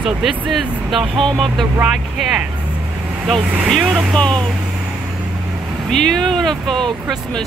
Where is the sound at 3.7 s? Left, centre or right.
Centre.